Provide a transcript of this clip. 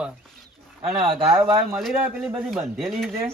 અને ગાયો બાયો મળી રહે? પેલી બધી બંધેલી છે.